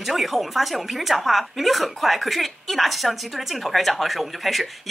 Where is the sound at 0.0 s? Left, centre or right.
Centre.